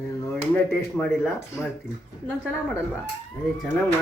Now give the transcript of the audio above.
ನೋಡಿ, ಇನ್ನೂ ಟೇಸ್ಟ್ ಮಾಡಿಲ್ಲ, ಮಾಡ್ತೀನಿ. ನಾನು ಚೆನ್ನಾಗಿ ಮಾಡಲ್ವಾ? ಅದೇ ಚೆನ್ನಾಗಿ.